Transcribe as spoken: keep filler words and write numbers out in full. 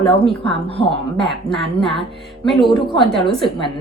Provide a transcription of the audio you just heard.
แล้วมีความหอมแบบนั้นนะ ไม่รู้ทุกคนจะรู้สึกเหมือน